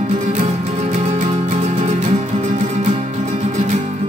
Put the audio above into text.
(no speech)